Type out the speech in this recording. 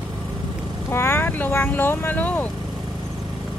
พอดระวังล้มนะลูก